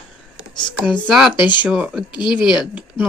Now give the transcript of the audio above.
Сказати, що ківі, ну,